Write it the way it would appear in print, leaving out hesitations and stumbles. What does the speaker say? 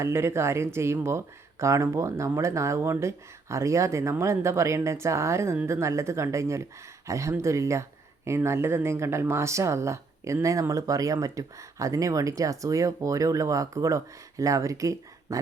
നല്ലൊരു കാര്യം ചെയ്യുമ്പോൾ കാണുമ്പോൾ നമ്മളെ നാവ് കൊണ്ട് അറിയാതെ നമ്മളെന്താ പറയേണ്ടതെന്ന് വെച്ചാൽ, ആര് എന്ത് നല്ലത് കണ്ടു കഴിഞ്ഞാലും അൽഹംദുലില്ലാ, നല്ലതെന്തെങ്കിലും കണ്ടാൽ മാഷാ അല്ലാ എന്നേ നമ്മൾ പറയാൻ പറ്റൂ. അതിനെ വേണ്ടിയിട്ട് അസൂയോ പോരോ ഉള്ള വാക്കുകളോ അല്ല അവർക്ക്.